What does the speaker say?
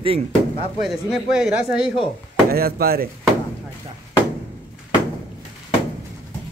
Va pues, decime pues, gracias, hijo. Gracias, padre. Ah, ahí está.